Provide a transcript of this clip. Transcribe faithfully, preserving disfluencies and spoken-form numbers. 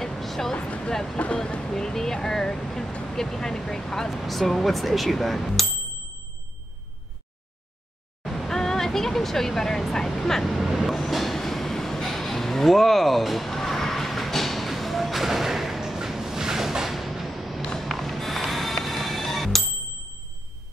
It shows that people in the community are can get behind a great cause. So what's the issue then? Uh, I think I can show you better inside. Come on. Whoa.